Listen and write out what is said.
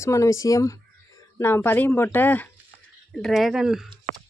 விஷயம், நான் பதியம் போட்ட டிராகன்.